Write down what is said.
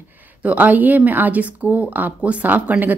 तो आइए मैं आज इसको आपको साफ़ करने का